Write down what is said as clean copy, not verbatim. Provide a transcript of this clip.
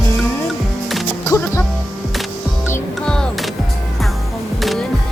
คุณครับ ยิ่งเพิ่มสังคมพื้น